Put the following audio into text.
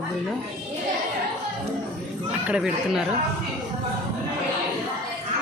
గుడిలో అక్కడ పెడుతున్నారు.